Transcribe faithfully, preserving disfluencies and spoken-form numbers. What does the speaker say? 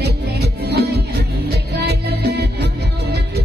เด็กๆคอยให้ไกลๆแล้วแฟนเขาเอานะ